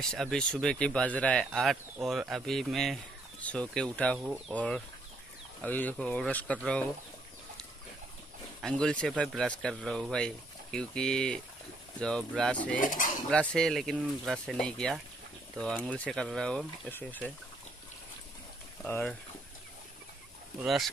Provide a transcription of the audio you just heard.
अभी सुबह के बज रहा है 8 और अभी मैं सो के उठा हूँ और अभी देखो ब्रश कर रहा हूँ, अंगुल से भाई ब्रश कर रहा हूँ भाई, क्योंकि जो ब्रश है लेकिन ब्रश से नहीं किया तो अंगुल से कर रहा हूँ ऐसे ऐसे। और ब्रश।